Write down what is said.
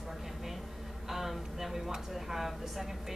Our campaign. Then we want to have the second phase.